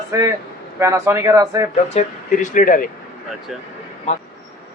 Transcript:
আছে, প্যানাসনিকের আছে, এটা হচ্ছে 30 লিটারে। আচ্ছা।